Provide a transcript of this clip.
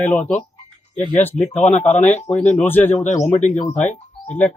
હતો. એ gas leak થવાના કારણે કોઈને નોઝિયા જેવું થાય, વોમિટિંગ જેવું થાય, એટલે.